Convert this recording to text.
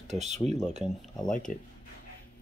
They're sweet looking. I like it.